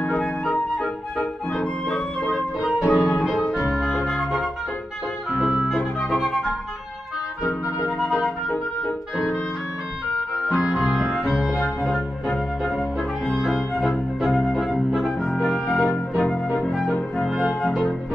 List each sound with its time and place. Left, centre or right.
0.0 s music: centre
1.6 s music: centre
5.4 s music: centre
5.7 s music: centre
8.2 s music: centre
10.3 s music: centre
16.2 s brass instrument: centre
16.6 s music: centre